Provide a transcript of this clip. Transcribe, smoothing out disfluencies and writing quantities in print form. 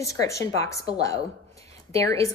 Description box below, there is